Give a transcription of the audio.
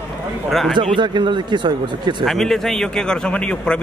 र ऊर्जा केन्द्रले के सहयोग गर्छ, के छ? हामीले चाहिँ यो के गर्छौँ भने यो।